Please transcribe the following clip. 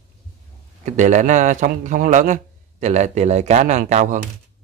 Cái tỷ lệ nó sống không lớn á, tỷ lệ cá nó ăn cao hơn.